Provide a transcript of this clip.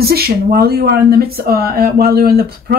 Position while you are in the midst, while you're in the